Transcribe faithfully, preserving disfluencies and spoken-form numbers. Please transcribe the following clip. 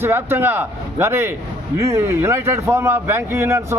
వ్యాప్తంగా మరి United Forum of Bank Unions.